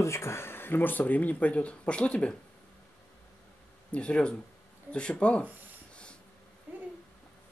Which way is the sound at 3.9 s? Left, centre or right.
Centre.